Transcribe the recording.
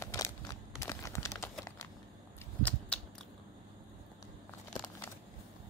(no speech)